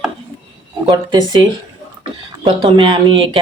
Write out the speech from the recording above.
করতেছি। প্রথমে আমি।